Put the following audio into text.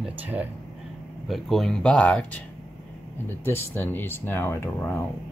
Attack. But going back, and the distance is now at around